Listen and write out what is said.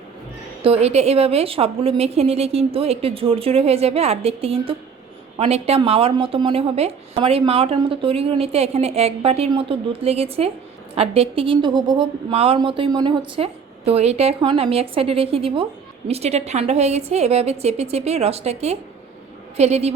তো এটা এভাবে সবগুলো মেখে নিলে কিন্তু একটু ঝরঝরে হয়ে যাবে আর দেখতে কিন্তু অনেকটা মাওয়ার মতো মনে হবে। আমার এই মাওয়াটার মতো তৈরি করে নিতে এখানে এক বাটির মতো দুধ লেগেছে আর দেখতে কিন্তু হুবহু মাওয়ার মতোই মনে হচ্ছে। তো এটা এখন আমি এক সাইডে রেখে দিব। মিষ্টিটা ঠান্ডা হয়ে গেছে, এভাবে চেপে চেপে রসটাকে ফেলে দিব।